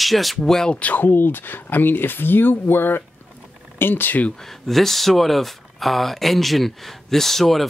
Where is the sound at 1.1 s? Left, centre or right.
Left.